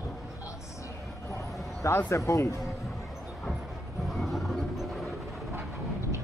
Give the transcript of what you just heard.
Da ist der Punkt.